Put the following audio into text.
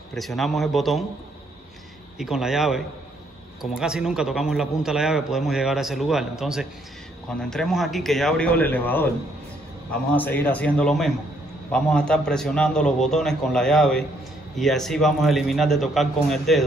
Presionamos el botón y con la llave, como casi nunca tocamos la punta de la llave, podemos llegar a ese lugar. Entonces, cuando entremos aquí, que ya abrió el elevador, vamos a seguir haciendo lo mismo. Vamos a estar presionando los botones con la llave y así vamos a eliminar de tocar con el dedo.